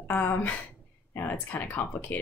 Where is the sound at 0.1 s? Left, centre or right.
Left.